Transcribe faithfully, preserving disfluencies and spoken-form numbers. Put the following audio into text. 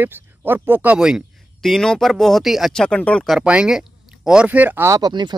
और पोका बोइंग तीनों पर बहुत ही अच्छा कंट्रोल कर पाएंगे और फिर आप अपनी।